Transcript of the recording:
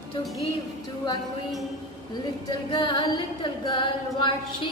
To give to a queen. Little girl, little girl, what she